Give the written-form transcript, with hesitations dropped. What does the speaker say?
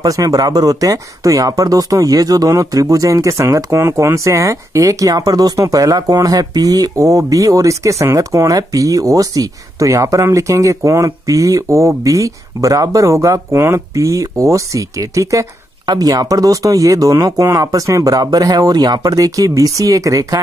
आपस में बराबर होते हैं। तो यहाँ पर दोस्तों ये जो दोनों त्रिभुज है इनके संगत कोण कौन से हैं, एक यहाँ पर दोस्तों पहला कोण है POB और इसके संगत कोण है POC। तो यहाँ पर हम लिखेंगे कोण POB बराबर होगा कोण POC के, ठीक है। अब यहाँ पर दोस्तों ये दोनों कोण आपस में बराबर है और यहाँ पर देखिए BC एक रेखा।